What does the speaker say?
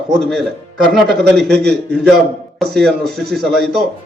ಹೋದ ಮೇಲೆ ಕರ್ನಾಟಕದಲ್ಲಿ ಹೇಗೆ ಹಿಜಾಬ್ ಸಮಸ್ಯೆಯನ್ನು ಸೃಷ್ಟಿಸಲಾಯಿತೋ.